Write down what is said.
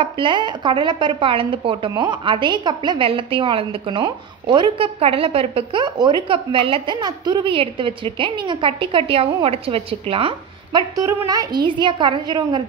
கப்பில் கடலைப்பருப்பு அளந்து போட்டோமோ அதே கப்பில் வெல்லத்தையும் அளந்துக்கணும். ஒரு கப் கடலைப்பருப்புக்கு ஒரு கப் வெல்லத்தை நான் துருவி எடுத்து வச்சுருக்கேன். நீங்கள் கட்டி கட்டியாகவும் உடச்சி வச்சுக்கலாம். பட் துருவுனா ஈஸியாக கரைஞ்சிருங்கிறது.